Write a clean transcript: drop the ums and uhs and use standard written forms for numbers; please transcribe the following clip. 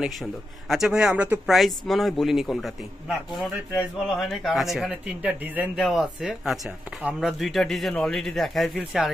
অনেক সুন্দর। আচ্ছা ভাই, আমরা তো প্রাইস মনে হয় বলিনি কোনটাতেই। না, কোনোটাই প্রাইস বলা হয়নি, কারণ এখানে তিনটা ডিজাইন দেওয়া আছে। আচ্ছা, আমরা দুইটা ডিজাইন অলরেডি দেখাই ফেলছি, আর।